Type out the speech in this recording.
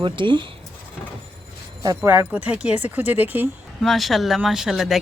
বটি। তারপর আর কোথায় কি আছে খুঁজে দেখি। মাশাল্লাহ মাশাল্লাহ।